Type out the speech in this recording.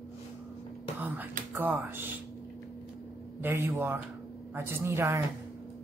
Oh my gosh. There you are. I just need iron.